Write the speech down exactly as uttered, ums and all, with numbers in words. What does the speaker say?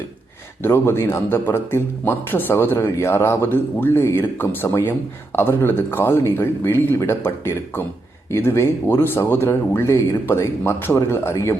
திரௌபதியின் அந்தப்புரத்தில் மற்ற சகோதரர்கள் யாராவது உள்ளே இருக்கும் சமயம் அவர்களது காலணிகள் வெளியில் விடப்பட்டிருக்கும். இதுவே ஒரு சகோதரர் உள்ளே இருப்பதை மற்றவர்கள் அறிய.